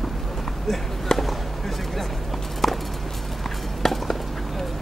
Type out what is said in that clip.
Teşekkür ederim.